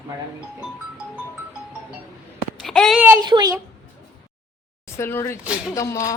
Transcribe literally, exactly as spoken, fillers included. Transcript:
ಮಾಡಂಗಿತ್ತೆ. شوية. ಬಿಸಿಲು ನೋಡ್ರಿ ಎಕ್ದಮ್.